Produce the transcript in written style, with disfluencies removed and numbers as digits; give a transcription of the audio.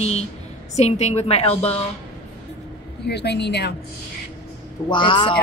Knee. Same thing with my elbow. Here's my knee now. Wow.